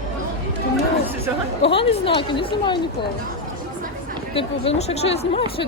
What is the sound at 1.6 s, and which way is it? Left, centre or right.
Speech, centre.